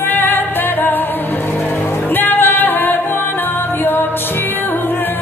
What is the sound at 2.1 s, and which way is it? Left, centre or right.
Music, left.